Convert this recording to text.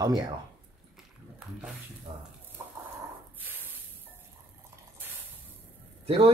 面了。啊，这个。